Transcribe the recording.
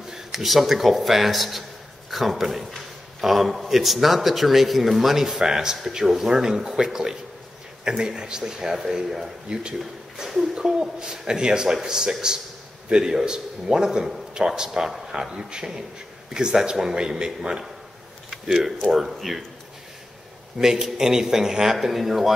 There's something called Fast Company. It's not that you're making the money fast, but you're learning quickly. And they actually have a YouTube. It's really cool. And he has like 6 videos. One of them talks about how do you change, because that's one way you make money. Or you make anything happen in your life.